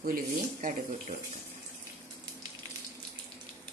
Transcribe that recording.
ഉലുവയും കടുകും ഇട്ട് കൊടുക്കാം.